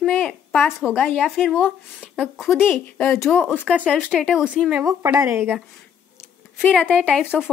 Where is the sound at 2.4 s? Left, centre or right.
Centre.